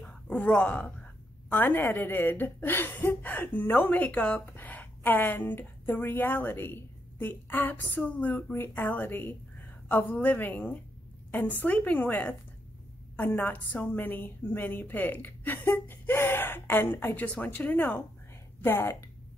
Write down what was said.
Raw, unedited, no makeup, and the reality, the absolute reality of living and sleeping with a not so mini, mini pig. And I just want you to know that